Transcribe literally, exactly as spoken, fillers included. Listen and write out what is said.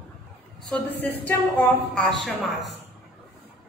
So the system of ashramas.